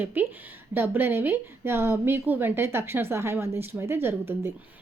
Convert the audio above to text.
చెప్పి డబ్బులు అనేవి మీకు వెంటనే తక్షణ సహాయం అందించడం అయితే జరుగుతుంది.